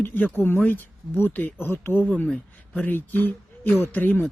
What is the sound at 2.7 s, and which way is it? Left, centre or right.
Speech, left.